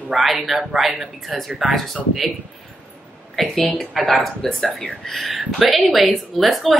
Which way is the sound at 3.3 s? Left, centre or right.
Centre.